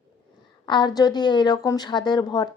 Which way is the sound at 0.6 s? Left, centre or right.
Centre.